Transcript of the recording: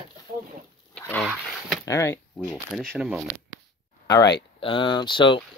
Oh. All right, we will finish in a moment. All right, so